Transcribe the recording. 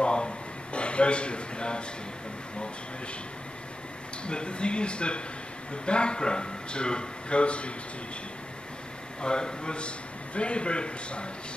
Mostly from landscape and from observation. But the thing is that the background to Coldstream's teaching was very, very precise.